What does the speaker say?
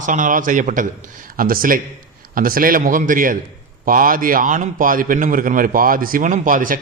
ஆசானாலால் செய்யப்பட்டது அந்த சிலை. அந்த சிலையில் முகம் தெரியாது. பாதி ஆணும் பாதி பெண்ணும் இருக்கிற மாதிரி, பாதி சிவனும் பாதி.